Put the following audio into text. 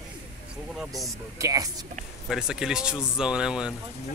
Fogo na bomba. Esquece, pai. Parece aquele tiozão, né, mano?